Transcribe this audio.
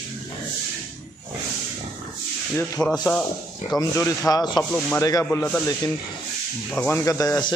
ये थोड़ा सा कमजोरी था, सब लोग मरेगा बोल रहा था, लेकिन भगवान का दया से।